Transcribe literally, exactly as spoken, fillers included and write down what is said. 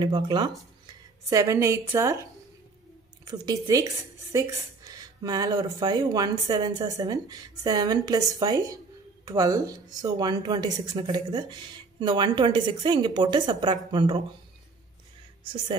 பார்க்கலாம். Seven eights are fifty six, six மேலே ஒரு five, one sevens are seven, seven plus five twelve. So one twenty சிக்ஸ்னு கிடைக்குது. இந்த ஒன் twenty சிக்ஸை இங்கே போட்டு சப்ராக்ட் பண்ணுறோம். ஸோ.